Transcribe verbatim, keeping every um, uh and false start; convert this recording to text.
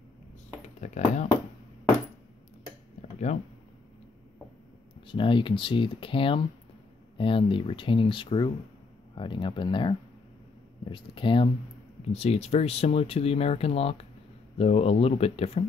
Let's get that guy out. There we go. So now you can see the cam and the retaining screw hiding up in there. There's the cam. You can see it's very similar to the American lock, though a little bit different.